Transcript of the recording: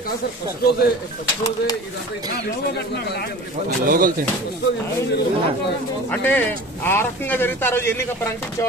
అంటే ఆ రకంగా జరిగితే ఆ రోజు ఎన్నిక ప్రకటించే.